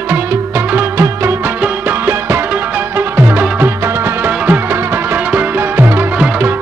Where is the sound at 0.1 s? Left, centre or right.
Right.